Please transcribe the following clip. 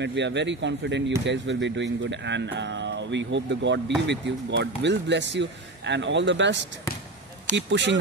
We are very confident you guys will be doing good, and we hope the God be with you. God will bless you, and all the best. Keep pushing.